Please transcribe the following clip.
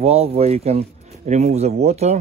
Valve where you can remove the water.